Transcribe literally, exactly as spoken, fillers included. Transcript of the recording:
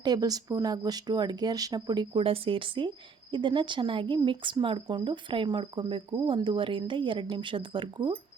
Table spoon ಆಗುವಷ್ಟು ಅಡುಗೆ ಅರಿಶಿನ ಪುಡಿ ಕೂಡ ಸೇರಿಸಿ ಇದನ್ನು ಚೆನ್ನಾಗಿ ಮಿಕ್ಸ್ ಮಾಡಿಕೊಂಡು ಫ್ರೈ ಮಾಡ್ಕೊಬೇಕು ಒಂದೂವರೆಯಿಂದ ಎರಡು ನಿಮಿಷದವರೆಗೂ.